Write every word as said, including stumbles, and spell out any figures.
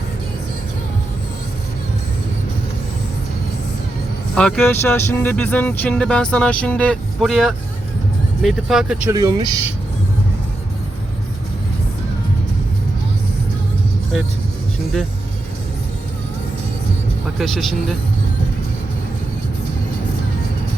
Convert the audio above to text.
Arkadaşlar şimdi bizim şimdi ben sana şimdi buraya Medipark açılıyormuş. Evet şimdi arkadaşlar şimdi.